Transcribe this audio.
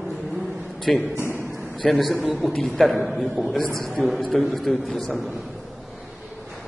Sí, en ese utilitario, en ese sentido estoy utilizando.